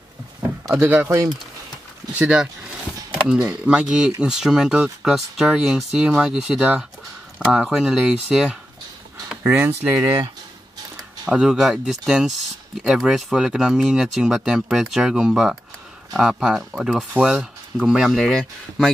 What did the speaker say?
ꯑꯗꯨꯒ ꯑꯩꯈꯣꯏ ꯁꯤꯗ ꯃꯥꯒꯤ ꯏꯟꯁꯇ꯭ꯔꯨꯃꯦꯟꯇꯦꯜ ꯀ꯭ꯂꯁꯇꯔ ꯌꯦꯡꯁꯤ। ꯃꯥꯒꯤ ꯁꯤꯗ ꯑꯩꯈꯣꯏꯅ ꯂꯩꯔꯤꯁꯦ ꯔꯦꯟꯖ ꯂꯩꯔꯦ, ꯑꯗꯨꯒ distance, average fuel ꯏꯀꯣꯅꯣꯃꯤꯅꯆꯤꯡꯕ, ꯇꯦꯝꯄꯔꯦꯆꯔꯒꯨꯝꯕ, ꯑꯗꯨꯒ ꯐꯨꯋꯦꯜꯒꯨꯝꯕ ꯌꯥꯝ ꯂꯩꯔꯦ। ꯃꯥꯒꯤ।